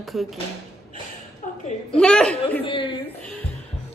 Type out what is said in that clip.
Cookie. Okay, so serious.